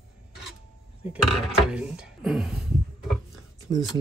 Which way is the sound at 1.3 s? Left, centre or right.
Centre.